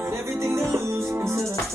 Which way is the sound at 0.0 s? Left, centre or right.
Right.